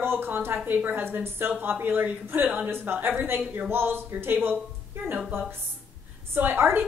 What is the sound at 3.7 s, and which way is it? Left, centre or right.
Speech, right.